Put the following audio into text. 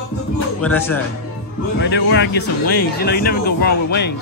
What I say? Right there where I get some wings. You know, you never go wrong with wings.